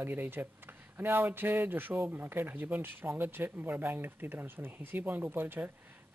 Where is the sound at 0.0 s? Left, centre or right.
Right.